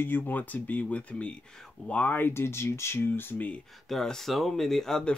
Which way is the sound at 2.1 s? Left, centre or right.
Left.